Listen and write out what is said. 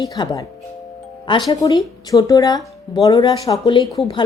খাবার। আশা করি ছোটরা বড়রা সকলেই খুব ভালো।